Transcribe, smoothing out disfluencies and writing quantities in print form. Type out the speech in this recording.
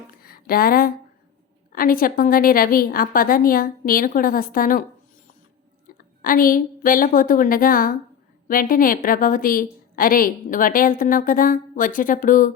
రారా అని చెప్పంగానే రవి, ఆ పదాన్య నేను కూడా వస్తాను అని వెళ్ళబోతూ ఉండగా వెంటనే ప్రభావతి, అరే నువ్వు అటే వెళ్తున్నావు కదా, వచ్చేటప్పుడు.